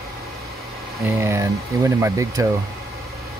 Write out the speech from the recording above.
And it went in my big toe.